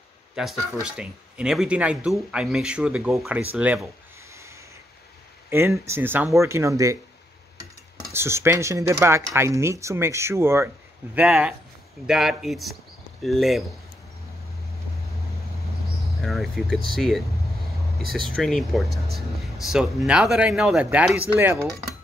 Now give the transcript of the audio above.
That's the first thing. In everything I do, I make sure the go-kart is level. And since I'm working on the suspension in the back, I need to make sure that it's level. I don't know if you could see it. It's extremely important. So now that I know that that is level,